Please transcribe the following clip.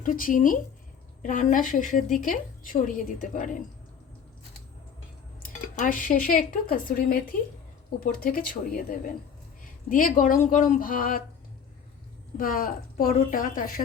একটু চিনি রান্না শেষের দিকে ছড়িয়ে দিতে পারেন। আর শেষে একটু কাসুরি মেথি উপর থেকে ছড়িয়ে দেবেন। দিয়ে গরম গরম ভাত বা পরোটা তার সাথে।